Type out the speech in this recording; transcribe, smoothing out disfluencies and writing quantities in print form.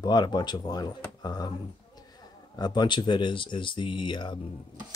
Bought a bunch of vinyl. A bunch of it is the